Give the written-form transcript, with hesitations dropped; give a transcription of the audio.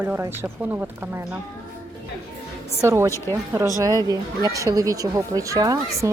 Кольори шифонова тканина. Сорочки рожеві, як чоловічого плеча.